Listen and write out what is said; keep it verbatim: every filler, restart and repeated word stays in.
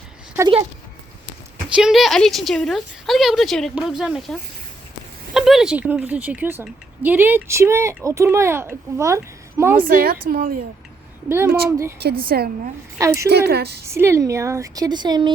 Hadi gel. Şimdi Ali için çeviriyoruz. Hadi gel burada çevirek. Bura güzel mekan. Ben böyle çekiyorum. Burada çekiyorsam. Geriye çime oturma ya- var. Maldi. Masaya at mal ya. Bir de maldi. Kedi sevme. Yani şunları Tekrar. silelim ya. Kedi sevmeyi.